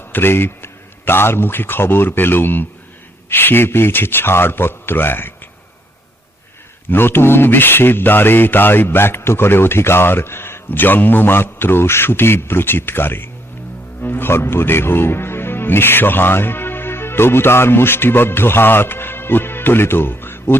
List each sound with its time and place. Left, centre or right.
0.1 s a man's voice: left
6.9 s speech: left